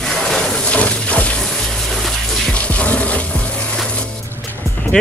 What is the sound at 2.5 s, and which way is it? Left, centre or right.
Music, centre.